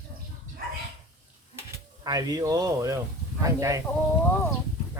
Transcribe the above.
ถ่ายวีดีโอเร็วตั้งใจ โอ้